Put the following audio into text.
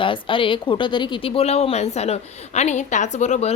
अरे खोटं तरी किती बोलावं माणसानं. आणि त्याचबरोबर.